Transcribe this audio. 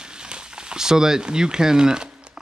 so that you can